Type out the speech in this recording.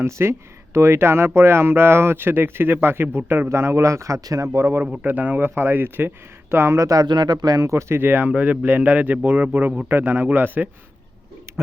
আনছি। তো এটা আনার পরে আমরা হচ্ছে দেখছি যে পাখির ভুট্টার দানাগুলো খাচ্ছে না, বড় বড় ভুট্টার দানাগুলো ফালাই দিচ্ছে। তো আমরা তার জন্য একটা প্ল্যান করছি যে আমরা ওই যে ব্লেন্ডারে যে বড় বড় ভুট্টার দানাগুলো আছে।